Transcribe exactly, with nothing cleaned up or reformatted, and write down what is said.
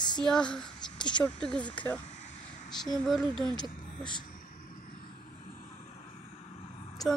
Siyah tişörtlü gözüküyor. Şimdi böyle dönecekler. Şu an.